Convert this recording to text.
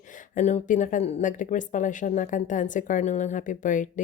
Ano, nag-request pala siya na kantahan si Colonel ng happy birthday.